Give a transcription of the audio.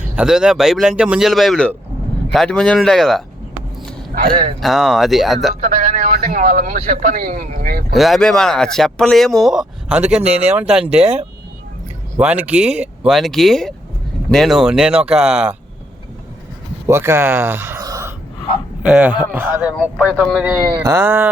అదే బైబిల్ అంటే ముంజల బైబిల్, తాటి ముంజలు ఉంటాయి కదా. అది అవే మన చెప్పలేము. అందుకని నేనేమంటా అంటే వానికి నేను ఒక ఒక అదే 39.